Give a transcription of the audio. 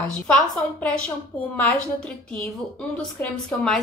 Faça um pré-shampoo mais nutritivo. Um dos cremes que eu mais